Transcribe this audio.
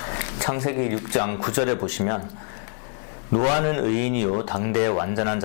창세기 6장 9절에 보시면 노아는 의인이요 당대의 완전한